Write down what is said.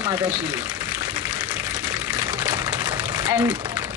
Mothership. And